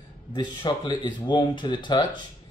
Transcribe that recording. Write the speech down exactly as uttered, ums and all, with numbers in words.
This chocolate is warm to the touch.